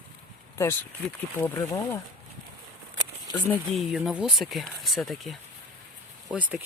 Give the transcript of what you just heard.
Теж квітки пообривала. З надією на вусики все-таки. Ось такі.